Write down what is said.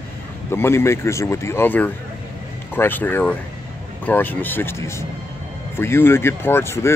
The money makers are with the other Chrysler era cars from the 60s. For you to get parts for this,